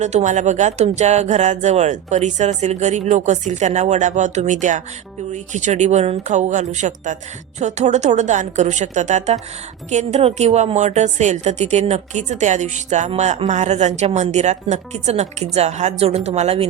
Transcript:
तुम्हाला बघा, तुमच्या घराजवळ परिसर असेल, गरीब लोक असतील, त्यांना वडापाव तुम्ही द्या, पिवळी खिचडी बनवून खाऊ घालू शकतात, थोडं थोडं दान करू शकतात. आता केंद्र किंवा मठ असेल तर तिथे नक्कीच त्या दिवशीचा महाराजांच्या मंदिरात नक्कीच नक्कीच जा. हात जोडून तुम्हाला.